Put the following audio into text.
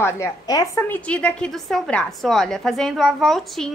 Olha, essa medida aqui do seu braço, olha, fazendo a voltinha.